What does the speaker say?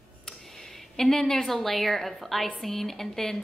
And then there's a layer of icing, and then